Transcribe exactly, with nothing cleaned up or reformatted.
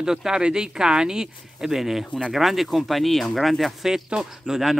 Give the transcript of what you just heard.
Adottare dei cani, ebbene, una grande compagnia, un grande affetto lo danno.